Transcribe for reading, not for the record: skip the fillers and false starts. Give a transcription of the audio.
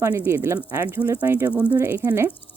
পানি দিয়ে দিলাম। আর ঝোলের পানিটা বন্ধুরা এখানে